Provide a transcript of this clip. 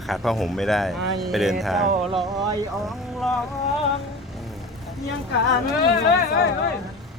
ขาดผ้าห่มไม่ได้ ไปเดินทาง เจ้าลอยอ่องลอง ยังกัน